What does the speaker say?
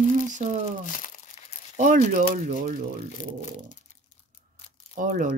Mignon ça. Oh là là là là. Oh là.